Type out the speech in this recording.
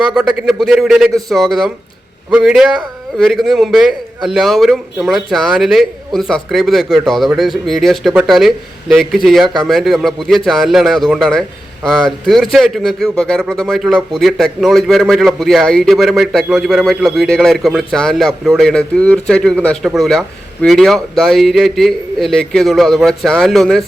ടെക്കിന്റെ പുതിയൊരു വീഡിയോയിലേക്ക് സ്വാഗതം. അപ്പോൾ വീഡിയോ വിവരിക്കുന്നതിന് മുമ്പേ എല്ലാവരും നമ്മളെ ചാനൽ ഒന്ന് സബ്സ്ക്രൈബ് ചെയ്ത് വെക്കുക കേട്ടോ. അതുപോലെ വീഡിയോ ഇഷ്ടപ്പെട്ടാൽ ലൈക്ക് ചെയ്യുക, കമൻറ്റ്. നമ്മളെ പുതിയ ചാനലാണ്, അതുകൊണ്ടാണ്. തീർച്ചയായിട്ടും നിങ്ങൾക്ക് ഉപകാരപ്രദമായിട്ടുള്ള പുതിയ ടെക്നോളജി പരമായിട്ടുള്ള പുതിയ ഐഡിയ പരമായിട്ട് ടെക്നോളജി പരമായിട്ടുള്ള വീഡിയോകളായിരിക്കും നമ്മൾ ചാനൽ അപ്ലോഡ് ചെയ്യുന്നത്. തീർച്ചയായിട്ടും നിങ്ങൾക്ക് നഷ്ടപ്പെടില്ല. വീഡിയോ ധൈര്യമായിട്ട് ലൈക്ക് ചെയ്തോളൂ. അതുപോലെ ചാനലൊന്ന്